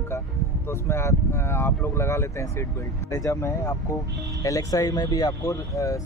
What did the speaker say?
का, तो उसमें आप लोग लगा लेते हैं सीट बेल्ट। ब्रेजा में आपको LXI में भी आपको।